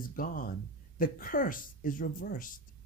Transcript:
Gone. The curse is reversed.